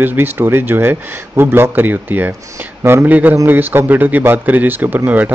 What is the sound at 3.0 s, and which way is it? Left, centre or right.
A man's voice, right.